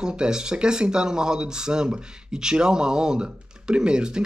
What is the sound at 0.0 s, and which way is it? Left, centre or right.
Speech, centre.